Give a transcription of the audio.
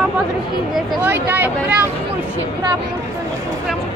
45 de secunde. Băi, dar e prea mult și prea mult, sunt prea mult.